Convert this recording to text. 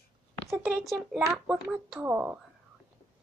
Să trecem la următor.